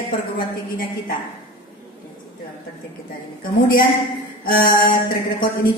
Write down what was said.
Perguruan tingginya kita. Itu yang penting kita ini. Kemudian track record ini.